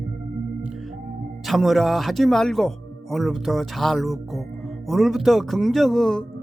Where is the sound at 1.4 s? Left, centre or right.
Centre.